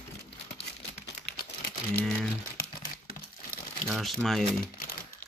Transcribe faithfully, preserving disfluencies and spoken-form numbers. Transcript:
And there's my.